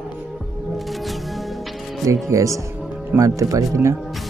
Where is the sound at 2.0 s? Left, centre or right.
Right.